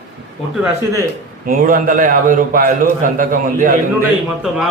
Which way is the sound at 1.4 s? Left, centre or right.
Right.